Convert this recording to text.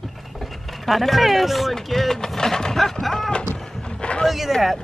Caught a fish. Another one, kids. Look at that.